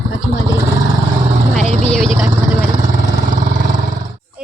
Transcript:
কাকিমাদের ভাইয়ের বিয়ে, ওই যে কাকিমাদের বাড়ি।